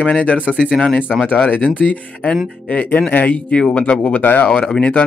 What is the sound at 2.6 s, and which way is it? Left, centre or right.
Speech, left.